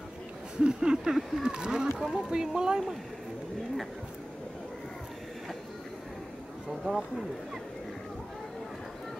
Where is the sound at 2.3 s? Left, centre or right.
Centre.